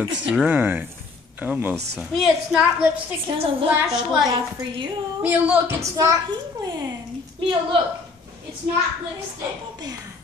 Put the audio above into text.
That's right. Elmo. Mia, it's not lipstick, it's a Stella, look, bubble flashlight. bath for you. Mia, look, it's not. Penguin. Mia, look, it's not lipstick. Bubble bath.